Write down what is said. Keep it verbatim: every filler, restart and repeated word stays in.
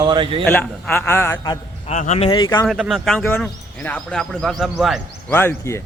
વાળા જોઈએ. એટલે આ આ આ આ સામે હે એ કામ હે, તમને કામ કહેવાનું? એને આપણે આપણી ભાષામાં વાય. વાલ કીએ.